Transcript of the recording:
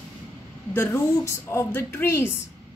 The roots of the trees.